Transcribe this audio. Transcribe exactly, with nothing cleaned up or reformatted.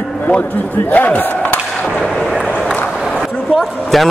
One, two, three, and. Two o'clock?